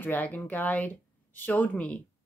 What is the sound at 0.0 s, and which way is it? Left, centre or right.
Speech, left.